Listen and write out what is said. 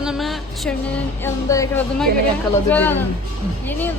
Hanım'ı şöminenin yanında yakaladığıma göre Gene yakaladı Zuhal Hanım, yeni yıl.